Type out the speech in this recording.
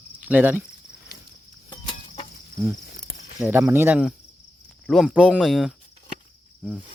เลยตอนนี้ เลยดำมันนี้ตั้ง ร่วมโปร่งเลย